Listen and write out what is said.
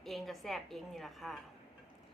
เองก็แซ่บเองนี่ล่ะค่ะ